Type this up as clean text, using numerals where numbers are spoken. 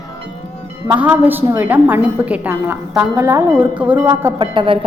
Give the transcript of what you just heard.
மகாவிஷ்ணுவிடம் மன்னிப்பு கேட்டாங்களாம். தங்களால் உருவாக்கப்பட்டவர்கள்.